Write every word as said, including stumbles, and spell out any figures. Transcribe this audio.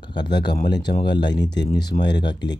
Ka da kan Maliyɛn caman ka laɲini tɛ MINUSMA yɛrɛ ka tile.